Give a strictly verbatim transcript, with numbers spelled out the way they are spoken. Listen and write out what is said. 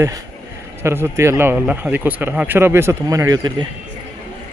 ಸರಸ್ವತಿ ಎಲ್ಲ ಅಲ್ಲ, ಅದಕ್ಕೋಸ್ಕರ ಅಕ್ಷರಾಭ್ಯಾಸ ತುಂಬ ನಡೆಯುತ್ತೆ ಇಲ್ಲಿ.